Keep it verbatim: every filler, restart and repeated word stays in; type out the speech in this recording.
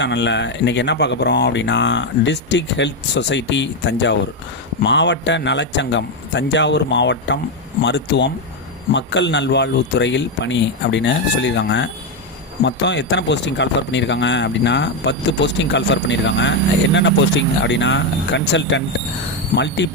சேனலில் இன்றைக்கி என்ன பார்க்க போகிறோம் அப்படின்னா, district health society Thanjavur மாவட்ட நலச்சங்கம், தஞ்சாவூர் மாவட்டம் மருத்துவம் மக்கள் நல்வாழ்வுத்துறையில் பணி அப்படின்னு சொல்லியிருக்காங்க. மொத்தம் எத்தனை posting call for பண்ணியிருக்காங்க அப்படின்னா, பத்து posting call for பண்ணியிருக்காங்க. என்னென்ன போஸ்டிங் அப்படின்னா, கன்சல்டன்ட் மல்டி.